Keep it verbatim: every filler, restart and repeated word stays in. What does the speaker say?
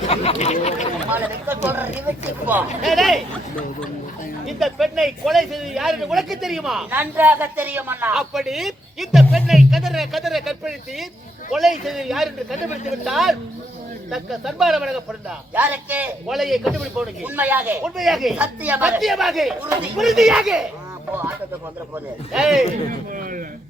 அம்மால வைக்க சொல்ற ரிவெட்டி போ. டேய், டேய். இந்த பெண்ணை கொலை செய்தது யார் என்று உனக்கு தெரியுமா? நன்றாக தெரியும் அண்ணா. அப்படி இந்த பெண்ணை கதற கதற கற்பழித்து கொலை செய்தது யார் என்று கண்டுபிடித்து விட்டால் தக்க சன்மானம் வழங்கப்படுந்தா. யாருக்கு? கொலையை கண்டுபிடிப்பவனுக்கு. உண்மையாக? உண்மையாக. சத்தியமாக. சத்தியமாக. உறுதி. உறுதியாக. ஆ, போ, ஆட்டோக்கு வந்துட போகுது. ஏய்.